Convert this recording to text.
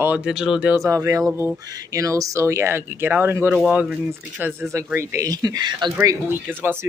All digital deals are available, you know. So yeah, get out and go to Walgreens because it's a great day, a great week. It's about to be.